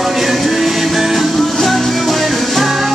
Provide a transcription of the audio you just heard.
You're dreaming.